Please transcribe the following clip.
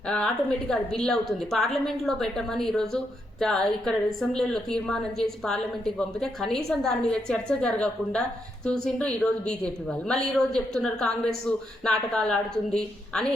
ఆటోమేటిక్గా అది బిల్ అవుతుంది. పార్లమెంట్లో పెట్టమని ఈరోజు ఇక్కడ అసెంబ్లీలో తీర్మానం చేసి పార్లమెంట్కి పంపితే కనీసం దాని మీద చర్చ జరగకుండా చూసిండ్రు ఈరోజు బీజేపీ వాళ్ళు. మళ్ళీ ఈరోజు చెప్తున్నారు కాంగ్రెస్ నాటకాలు ఆడుతుంది అని.